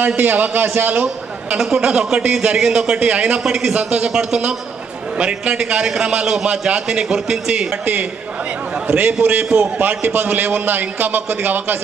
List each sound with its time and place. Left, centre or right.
0.2 s a man's voice: right
1.6 s a man's voice: centre
3.4 s a man's voice: centre
3.7 s a man's voice: right
7.8 s a man's voice: right